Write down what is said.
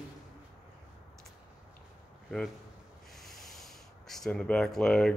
Good. Extend the back leg.